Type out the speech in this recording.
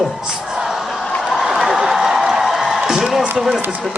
90 вистачить.